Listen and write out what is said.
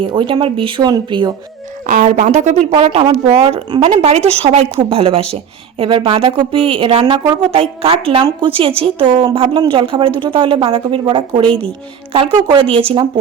ওইটা আমার ভীষণ প্রিয়। আর বাঁধাকপির বড়াটা আমার বর, মানে বাড়িতে সবাই খুব ভালোবাসে। এবার বাঁধাকপি রান্না করব, তাই কাটলাম, কুচিয়েছি। তো ভাবলাম জলখাবারে দুটো তাহলে বাঁধাকপির বড়া করেই দিই। কালকেও করে দিয়েছিলাম।